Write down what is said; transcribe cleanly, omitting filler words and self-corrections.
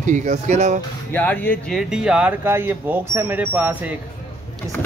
ठीक है, उसके अलावा? यार ये JDR का ये बॉक्स है मेरे पास एक।